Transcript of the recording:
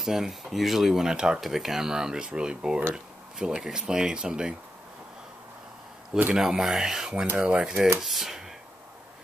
Then, usually when I talk to the camera, I'm just really bored. I feel like explaining something. Looking out my window like this.